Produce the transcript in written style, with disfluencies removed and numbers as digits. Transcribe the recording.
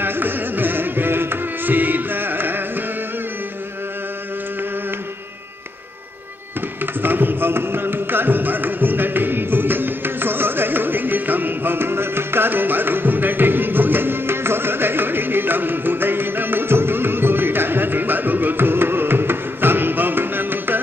స్తంభమునను కనుమరుగున డింగు సోదయుడిని స్తంభమున కనుమరుగున డింగు సోదయుడిని దంభుడైన ముచుకుందుడిడని మరుగుతూ స్తంభమునను.